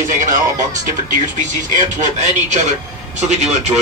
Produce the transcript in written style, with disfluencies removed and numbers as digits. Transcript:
Hanging out amongst different deer species, antelope, and each other, so they do enjoy.